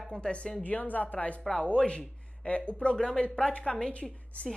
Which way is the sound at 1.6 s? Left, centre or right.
Left.